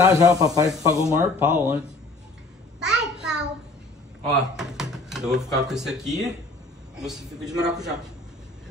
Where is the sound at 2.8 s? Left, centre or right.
Centre.